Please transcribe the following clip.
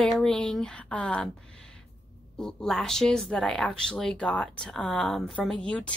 Wearing lashes that I actually got from a YouTube.